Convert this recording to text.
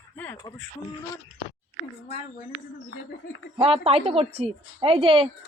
হ্যাঁ, কত সুন্দর। হ্যাঁ, তাই তো করছি। এই যে।